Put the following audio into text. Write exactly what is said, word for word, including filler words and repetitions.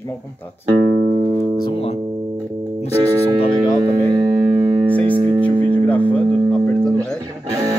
De mau contato. Mas vamos lá. Não sei se o som tá legal também. Sem script o vídeo, gravando, apertando o rec, né?